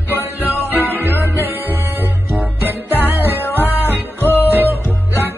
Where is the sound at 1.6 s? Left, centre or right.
Right.